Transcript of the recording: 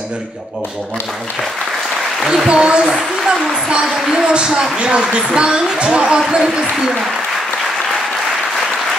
Veliki aplauz za ovog mladog momka. I pozivamo sada Miloša da zvanično otvori festival.